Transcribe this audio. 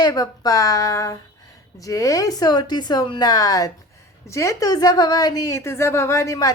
Bappa, Jai Sorathi Somnath, Jai Tulja Bhavani, Tulja Bhavani.